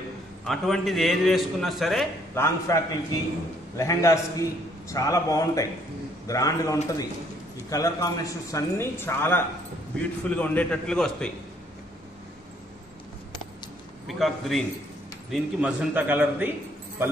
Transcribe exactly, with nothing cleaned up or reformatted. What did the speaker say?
అటువంటిది ఏది వేసుకున్నా సరే లాంగ్ ఫ్రాక్లకి, లెహంగాస్కి చాలా బాగుంటాయి, గ్రాండ్గా ఉంటుంది. ఈ కలర్ కాంబినేషన్స్ అన్నీ చాలా బ్యూటిఫుల్గా ఉండేటట్లుగా వస్తాయి. పికాక్ గ్రీన్, దీనికి మజంతా కలర్ది.